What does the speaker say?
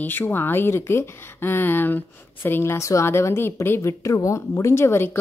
Issue ஆயிருக்கு, சரிங்களா? So அதை வந்து இப்படியே விட்டுருவோம் முடிஞ்ச வரைக்கும்.